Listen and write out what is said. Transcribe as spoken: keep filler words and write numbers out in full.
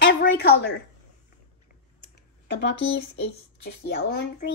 Every color. The Buc-ee's is just yellow and green.